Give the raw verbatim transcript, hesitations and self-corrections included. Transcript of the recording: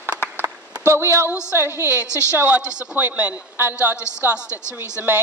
But we are also here to show our disappointment and our disgust at Theresa May.